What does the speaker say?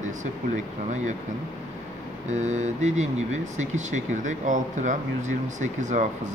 Neredeyse full ekrana yakın. Dediğim gibi 8 çekirdek, 6 RAM, 128 hafıza.